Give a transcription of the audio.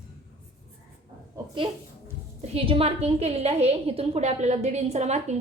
Okay, तर ही जी marking केलेली आहे इथून पुढे आपल्याला 1.5 इंचाला मार्किंग.